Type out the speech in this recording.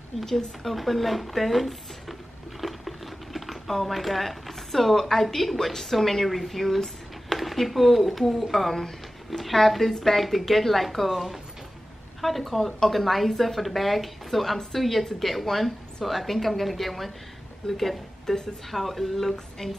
You just open like this. Oh my god. So I did watch so many reviews. People who have this bag, they get like a, how they call it, organizer for the bag. So I'm still yet to get one, so I think I'm gonna get one. Look at this, is how it looks.